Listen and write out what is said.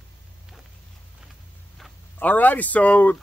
Alrighty, so